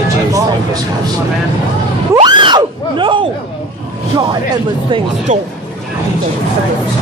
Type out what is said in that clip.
James Franco's house. Woo! No! God, headless things don't.